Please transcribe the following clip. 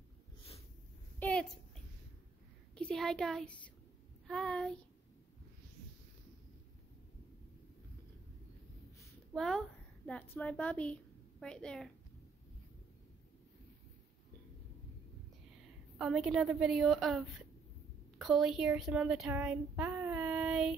It's fine. Can you say hi, guys? Hi. Well, that's my bubby right there. I'll make another video of Coley here some other time. Bye.